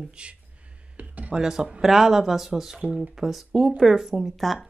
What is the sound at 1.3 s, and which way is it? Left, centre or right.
Speech, centre.